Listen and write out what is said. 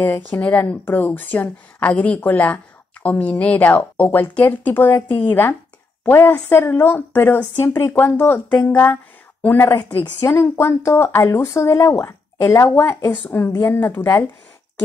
Generan producción agrícola o minera o cualquier tipo de actividad, puede hacerlo, pero siempre y cuando tenga una restricción en cuanto al uso del agua. El agua es un bien natural.